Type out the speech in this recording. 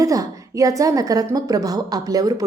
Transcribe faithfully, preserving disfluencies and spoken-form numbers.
अन्यथा याचा नकारात्मक प्रभाव आपल्यावर.